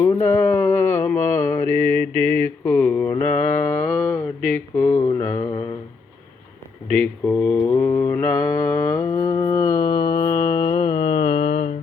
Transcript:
না আমারে, ডেকো না, ডেকো না, ডেকো না।